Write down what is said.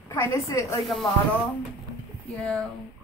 Kind of sit like a model, you know.